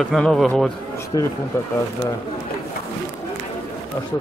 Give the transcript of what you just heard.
На Новый год 4 фунта каждая. А что?